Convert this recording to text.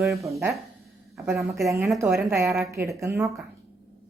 കൊഴുപ്പുണ്ട്. അപ്പോൾ നമുക്കിതെങ്ങനെ തോരൻ തയ്യാറാക്കി എടുക്കുന്ന നോക്കാം.